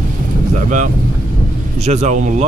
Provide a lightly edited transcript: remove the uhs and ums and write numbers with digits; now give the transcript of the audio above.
زعما جزاهم الله.